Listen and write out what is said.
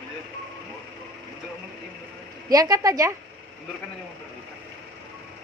Diangkat aja. Mundurkan aja, mundur.